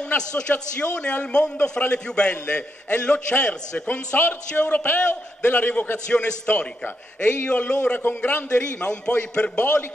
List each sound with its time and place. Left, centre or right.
0.3 s a man's voice: centre
8.0 s a man's voice: left
8.5 s a man's voice: centre